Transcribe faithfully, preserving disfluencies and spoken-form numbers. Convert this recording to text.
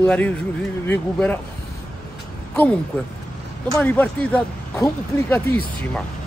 Recuperare. Comunque, domani partita complicatissima.